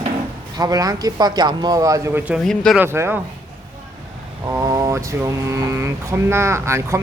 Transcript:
밥을 한 끼밖에 안 먹어가지고 좀 힘들어서요. 지금 컵라 아니.